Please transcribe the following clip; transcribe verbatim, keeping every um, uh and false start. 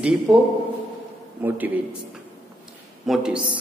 Depot motivates motives.